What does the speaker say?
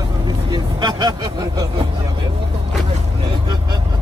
それですげえ。やべえ。ね。